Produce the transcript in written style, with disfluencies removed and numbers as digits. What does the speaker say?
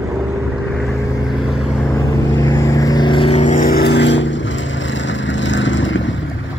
(no speech)